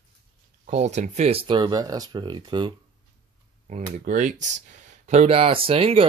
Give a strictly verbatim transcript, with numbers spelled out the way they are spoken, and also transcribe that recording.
Carlton Fisk throwback. That's pretty cool. One of the greats. Kodai Senga.